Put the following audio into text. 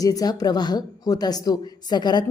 ऊर्जेचा प्रवाह होत असतो. सकारात्मक.